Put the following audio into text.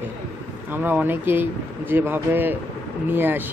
আমরা অনেকেই যেভাবে নিয়ে আসি।